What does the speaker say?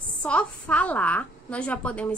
Só falar, nós já podemos.